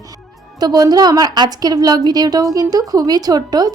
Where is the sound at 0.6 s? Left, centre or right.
Right.